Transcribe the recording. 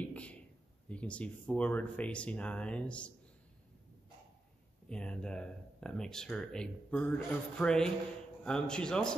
You can see forward-facing eyes, and that makes her a bird of prey. She's also